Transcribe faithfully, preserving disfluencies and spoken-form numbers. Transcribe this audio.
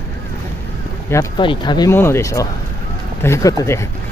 やっぱり食べ物でしょ。ということで。